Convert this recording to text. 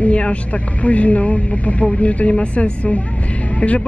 Nie aż tak późno, bo po południu to nie ma sensu. Także.